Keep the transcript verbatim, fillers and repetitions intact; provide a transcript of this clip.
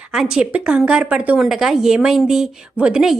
అని చెప్పి కంగారు పడుతూ ఉండగా, ఏమైంది వదిన?